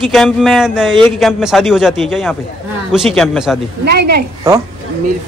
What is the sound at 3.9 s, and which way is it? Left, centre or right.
Speech, right.